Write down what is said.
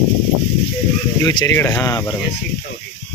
ಇವು ಚರಿಗಡ. ಹಾಂ, ಬರೋಬರ್. ಸಿಗ್ತಾವ್ರಿ.